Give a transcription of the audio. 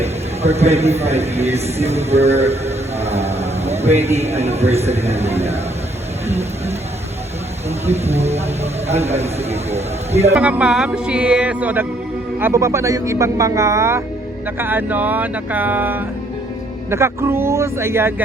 For 25 years, silver wedding anniversary na nila. Thank you po. Hanggang sige po. Mga mamshi, so bumaba na yung ibang mga naka-cruise, ayan.